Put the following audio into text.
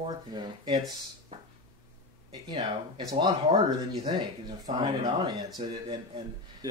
Yeah. It's, you know, it's a lot harder than you think to find an audience, and.